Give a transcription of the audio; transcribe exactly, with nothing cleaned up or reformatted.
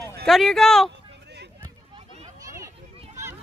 Go to your goal.